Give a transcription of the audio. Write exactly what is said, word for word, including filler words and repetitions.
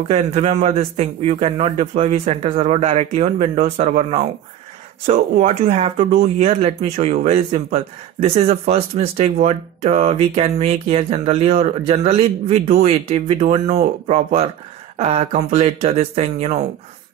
Okay, and remember this thing, you cannot deploy vCenter Server directly on Windows Server now. So what you have to do here, let me show you. Very simple. This is the first mistake what uh, we can make here generally, or generally we do it if we don't know proper uh, complete uh, this thing, you know.